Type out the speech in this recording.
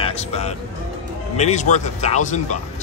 Max bet. Mini's worth $1,000.